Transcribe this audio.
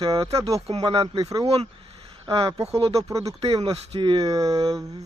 Це двохкомпонентний фреон. По холодопродуктивності.